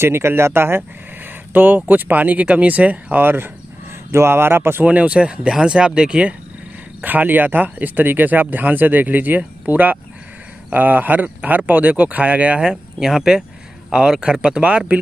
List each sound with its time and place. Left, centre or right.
0.0 s speech: right
4.8 s speech: centre
7.0 s speech: right